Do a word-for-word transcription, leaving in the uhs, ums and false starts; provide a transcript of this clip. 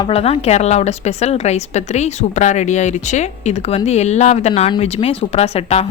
அவ்வளோதான், கேரளாவோட special rice பத்திரி சூப்பராக ready ஆயிருச்சு. இதுக்கு வந்து எல்லா வித நான்வெஜ்ஜுமே சூப்பராக செட் ஆகும்.